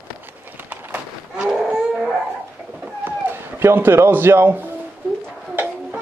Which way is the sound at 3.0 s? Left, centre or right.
Right.